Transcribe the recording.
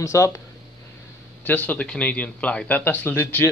Thumbs up just for the Canadian flag. That's legit.